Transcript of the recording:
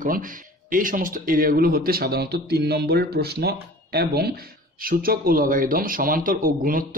এই সমস্ত এরিয়াগুলো হতে সাধারণত 3 নম্বরের প্রশ্ন এবং সূচক ও লগারিদম, সমান্তর ও গুণোত্তর।